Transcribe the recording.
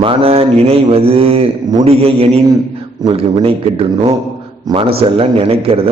மன நினைவது முடிகை எனின் உங்களுக்கு வினை கெட்டுடணும். மனசெல்லாம் நினைக்கிறத.